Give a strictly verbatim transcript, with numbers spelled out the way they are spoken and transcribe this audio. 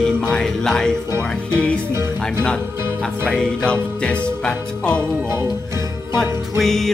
My life or his, I'm not afraid of death, but oh, oh, what we.